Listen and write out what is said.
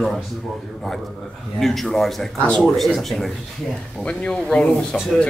Like neutralise their core. That's all it is, I think. Yeah. When you're rolling with someone,